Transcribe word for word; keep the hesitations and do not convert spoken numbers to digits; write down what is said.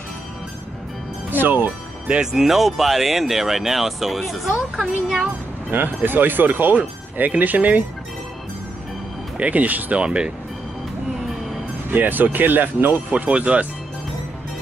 So there's nobody in there right now, so it's just cold coming out. Huh? It's, oh, you feel the cold? Air conditioning maybe? Air conditioning's still on, baby. Mm. Yeah, so kid left note for Toys R Us.